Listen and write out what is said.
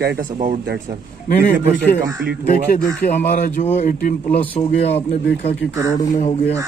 Status about that, sir? नहीं, देखिए, हमारा जो 18 प्लस हो गया, आपने देखा कि करोड़ों में हो गया।